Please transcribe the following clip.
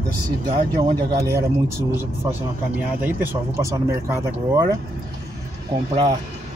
Da cidade, onde a galera muitos usa para fazer uma caminhada aí, pessoal. Vou passar no mercado agora, comprar.